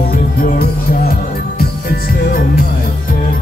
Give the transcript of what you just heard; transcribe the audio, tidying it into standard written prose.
If you're a child, it still might get.